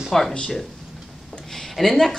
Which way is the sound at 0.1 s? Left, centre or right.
Centre.